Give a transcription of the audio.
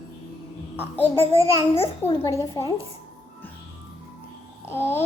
ഇതൊക്കെ രണ്ട് സ്കൂളിൽ പഠിച്ച ഫ്രണ്ട്സ്.